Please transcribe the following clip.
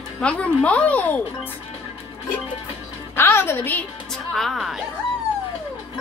My remote! I'm gonna be Ty.